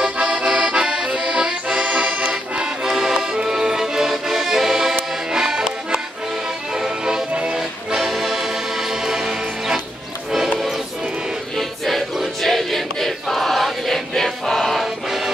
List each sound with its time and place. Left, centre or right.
0.0 s accordion: centre
2.2 s music: centre
5.3 s accordion: centre
6.7 s music: centre
8.0 s accordion: centre
9.0 s music: centre
11.5 s choir: centre